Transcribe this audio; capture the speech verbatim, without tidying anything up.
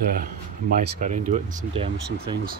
Uh, mice got into it and some damaged some things.